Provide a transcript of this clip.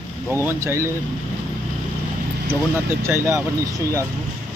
ভগবান চাইলে, জগন্নাথ দেব চাইলে আবার নিশ্চয়ই আসবো।